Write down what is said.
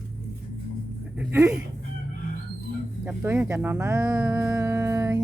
Cov tuaj yog cov no na.